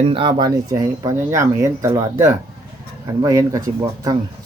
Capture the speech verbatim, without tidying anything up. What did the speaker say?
นอาบานี้จะให้พยายามให้เห็นตลอดเด้อ คันว่าเห็นก็สิบอกทั้ง